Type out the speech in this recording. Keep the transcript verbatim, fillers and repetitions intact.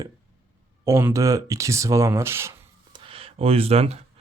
onda ikisi falan var. O yüzden.